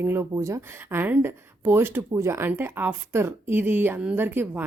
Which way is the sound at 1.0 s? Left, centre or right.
Right.